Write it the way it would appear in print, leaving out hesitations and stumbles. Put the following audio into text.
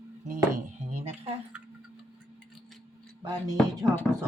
นี่อย่างนี้นะคะ บ้านนี้ชอบผส